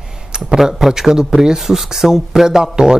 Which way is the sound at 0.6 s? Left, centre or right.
Centre.